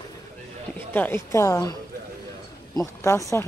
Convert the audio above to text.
Esta mostaza.